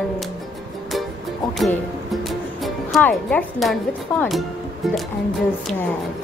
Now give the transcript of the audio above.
Okay. Hi, let's learn with fun, the angel said.